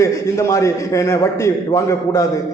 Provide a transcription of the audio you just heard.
இந்த மாதிரி வட்டி வாங்கக்கூடாது.